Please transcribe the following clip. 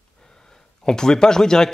On pouvait pas jouer directement.